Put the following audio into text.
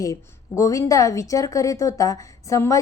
गोविंदा विचार करीत होता. संभाजी.